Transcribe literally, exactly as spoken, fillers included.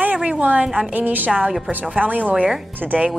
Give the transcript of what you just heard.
Hi everyone, I'm Amy Shao, your personal family lawyer. Today we